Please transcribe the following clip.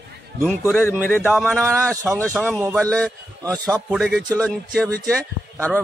দুম করে মেরে দেওয়া মানে সঙ্গে সঙ্গে মোবাইলে সব পড়ে গেছিলো নিচে ভিচে। তারপর।